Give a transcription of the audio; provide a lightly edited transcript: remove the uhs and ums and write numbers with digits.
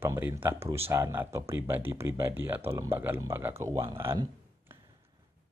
Pemerintah, perusahaan, atau pribadi-pribadi atau lembaga-lembaga keuangan.